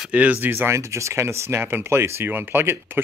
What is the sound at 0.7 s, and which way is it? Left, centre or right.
Speech, right.